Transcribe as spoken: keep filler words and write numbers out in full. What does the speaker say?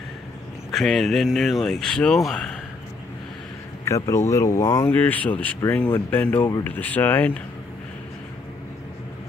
Cran it in there like so. Cup it a little longer so the spring would bend over to the side.